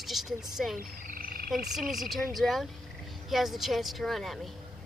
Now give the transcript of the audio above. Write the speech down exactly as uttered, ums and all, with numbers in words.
Just insane. And as soon as he turns around, he has the chance to run at me.